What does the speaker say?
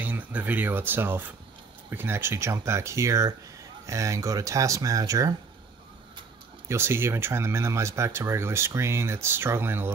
The video itself. We can actually jump back here and go to Task Manager. You'll see even trying to minimize back to regular screen, it's struggling a little.